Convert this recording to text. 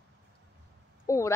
Oh,